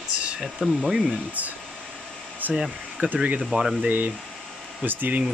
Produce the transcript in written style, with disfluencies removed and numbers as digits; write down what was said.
At the moment. So yeah, got the rig at the bottom there. Was dealing with